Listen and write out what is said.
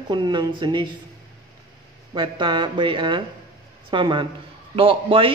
គុណនឹង sinus beta BA ស្មើប៉ុន្មានដក3។